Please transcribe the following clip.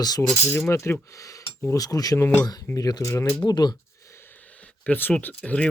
40 мм. У розкрученому міряти вже не буду. 500 гривень.